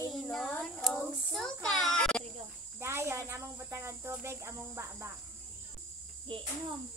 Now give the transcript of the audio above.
Inon og suka. Dayon among butangan tubig among baba. Giinom.